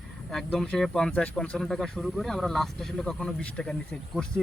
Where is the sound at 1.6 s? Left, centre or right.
Centre.